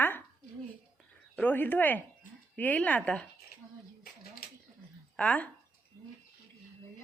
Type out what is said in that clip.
रोहित होय, येईल ना आता. आ.